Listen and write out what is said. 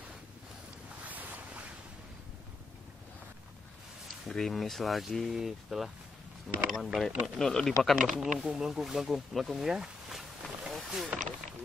Gerimis lagi setelah semalaman balik. No, dimakan bos, melengkung, melengkung, melengkung, melengkung ya. Oke, bosku.